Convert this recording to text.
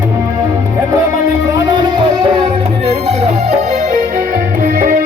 ఎంతో మంది ప్రాణాలు కోల్పోయారని మీరు ఎరుగుతురా?